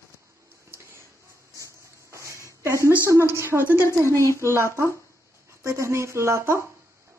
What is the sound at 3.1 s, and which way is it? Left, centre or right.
Speech, right.